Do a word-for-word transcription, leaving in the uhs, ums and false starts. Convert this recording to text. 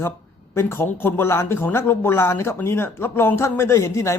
ครับเป็นของคนโบราณเป็นของนักรบโบราณนะครับอันนี้นะรับรองท่านไม่ได้เห็นที่ไหน